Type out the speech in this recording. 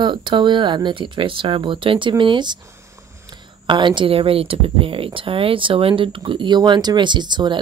towel and let it rest for about 20 minutes or until you're ready to prepare it. Alright, so when you want to rest it so that